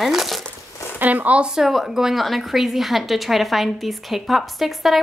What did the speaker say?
And I'm also going on a crazy hunt to try to find these cake pop sticks that I